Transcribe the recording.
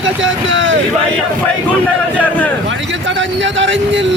ചേർന്ന് ഡിവൈഎഫ്ഐ ഗുണ്ടകൾ ചേർന്ന് വഴിയിൽ തടഞ്ഞതറിഞ്ഞില്ല.